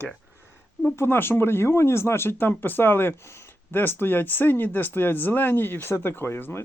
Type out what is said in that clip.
Ну, по нашому регіоні, значить, там писали, де стоять сині, де стоять зелені і все таке.